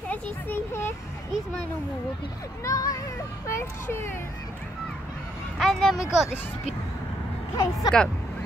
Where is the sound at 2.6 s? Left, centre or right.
Left.